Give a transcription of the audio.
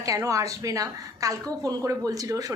কেন আসবে না, কালকেও ফোন করে বলছিল।